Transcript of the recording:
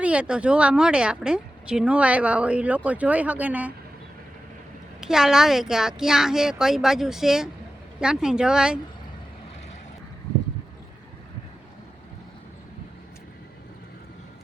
કરીએ તો જોવા મળે આપણે, જે ન આવ્યા હોય એ લોકો જોઈ શકે ને ખ્યાલ આવે કે આ ક્યાં છે, કઈ બાજુ છે, ક્યાંથી જવાય.